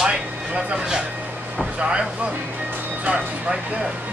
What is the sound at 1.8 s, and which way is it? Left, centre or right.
Speech, centre.